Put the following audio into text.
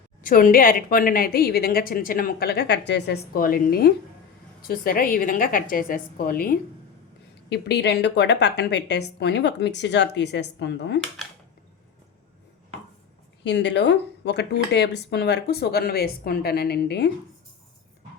చూడండి, అరటిపండుని అయితే ఈ విధంగా చిన్న చిన్న ముక్కలుగా కట్ చేసేసుకోవాలండి. చూసారా, ఈ విధంగా కట్ చేసేసుకోవాలి. ఇప్పుడు ఈ రెండు కూడా పక్కన పెట్టేసుకొని ఒక మిక్సీ జార్ తీసేసుకుందాం. ఇందులో ఒక 2 టేబుల్ స్పూన్ వరకు షుగర్ని వేసుకుంటానండి.